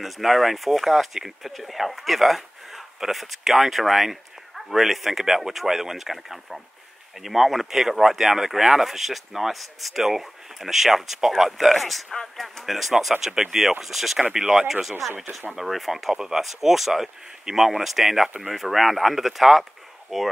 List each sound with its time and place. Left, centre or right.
0.0 s speech: centre
13.2 s speech: centre
14.4 s speech: right
14.7 s speech: centre